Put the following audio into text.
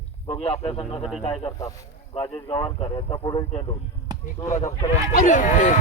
बघूया आपल्या संघासाठी काय करतात. राजेश गव्हाणकर यांचा पुढील चेंडू. सूरज अप्कर यांचा.